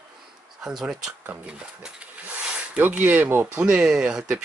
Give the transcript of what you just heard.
한 손에 착 감긴다. 네. 여기에 뭐 분해할 때.